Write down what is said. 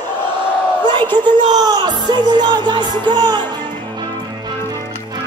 Breaking the law, sing along, guys, you go.